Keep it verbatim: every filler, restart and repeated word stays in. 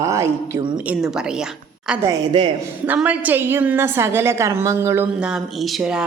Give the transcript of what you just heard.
എന്ന് പറയാം. അതായത് നമ്മൾ ചെയ്യുന്ന സകല കർമ്മങ്ങളും നാം ഈശ്വരാ.